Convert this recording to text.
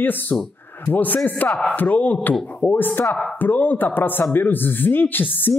Isso. Você está pronto ou está pronta para saber os 25